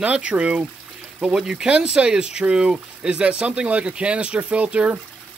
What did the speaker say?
Not true. But what you can say is true is that something like a canister filter